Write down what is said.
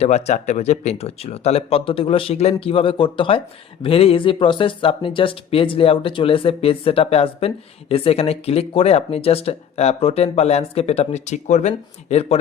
বা 4টে পেজে প্রিন্ট হচ্ছিলো। তাহলে পদ্ধতিগুলো শিখলেন কিভাবে করতে হয়। Very easy process. আপনি জাস্ট পেজ লেআউটে চলে এসে পেজ সেট আপে আসবেন, এসে এখানে ক্লিক করে আপনি জাস্ট পোর্ট্রেট বা ল্যান্ডস্কেপ এটা আপনি ঠিক করবেন। এরপরে।